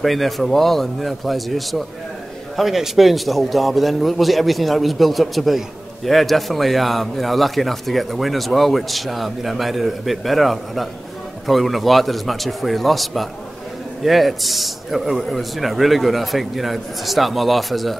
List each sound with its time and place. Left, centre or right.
0.0 s a man's voice: centre